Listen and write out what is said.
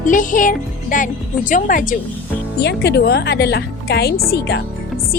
Leher dan hujung baju. Yang kedua adalah kain siga.